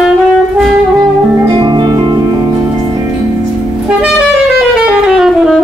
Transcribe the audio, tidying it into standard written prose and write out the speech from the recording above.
(no speech)